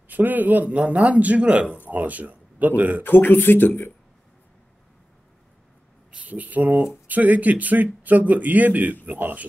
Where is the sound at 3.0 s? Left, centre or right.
Left.